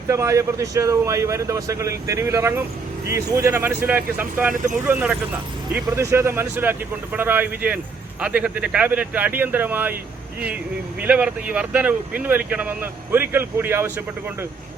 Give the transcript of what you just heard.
ശക്തമായ പ്രതിഷേധവുമായി വരും ദിവസങ്ങളിൽ തെരുവിലിറങ്ങും. ഈ സൂചന മനസ്സിലാക്കി സംസ്ഥാനത്ത് മുഴുവൻ നടക്കുന്ന ഈ പ്രതിഷേധം മനസ്സിലാക്കിക്കൊണ്ട് പിണറായി വിജയൻ അദ്ദേഹത്തിന്റെ ക്യാബിനറ്റ് അടിയന്തരമായി ഈ വർധനവ് പിൻവലിക്കണമെന്ന് ഒരിക്കൽ കൂടി ആവശ്യപ്പെട്ടുകൊണ്ട്.